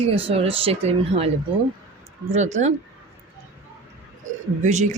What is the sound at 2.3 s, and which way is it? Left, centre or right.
Speech, right.